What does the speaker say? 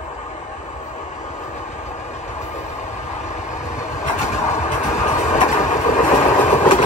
(no speech)